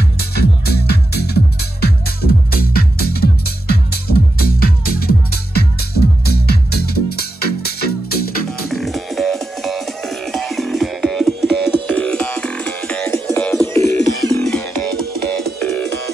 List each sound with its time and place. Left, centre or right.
0.2 s music: left
8.5 s music: centre
13.7 s music: right
14.3 s music: centre